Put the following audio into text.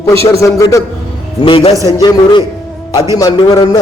उपशहर संघटक मेघा संजय मोरे आदी मान्यवरांना.